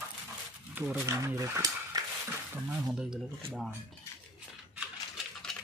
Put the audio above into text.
තෝරගන්න ඉරටු තමයි හොඳ ඉදලකට දාන්නේ.